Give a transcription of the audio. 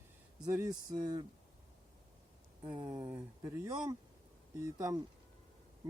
Заріс перейом, і там.